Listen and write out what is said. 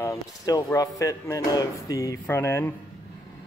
Still rough fitment of the front end.